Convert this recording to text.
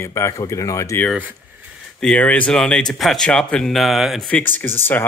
It back, I'll get an idea of the areas that I need to patch up and fix, because it's so hard.